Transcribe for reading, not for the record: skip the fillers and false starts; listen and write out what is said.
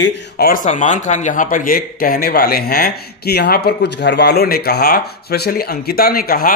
और सलमान खान यहाँ पर यह कहने वाले हैं कि यहाँ पर कुछ घर वालों ने कहा, स्पेशली अंकिता ने कहा।